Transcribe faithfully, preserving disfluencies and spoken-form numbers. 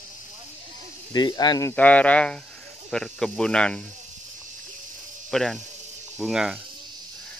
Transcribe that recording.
Di antara perkebunan pedan bunga.